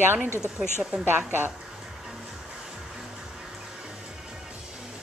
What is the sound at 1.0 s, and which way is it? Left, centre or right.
Speech, right.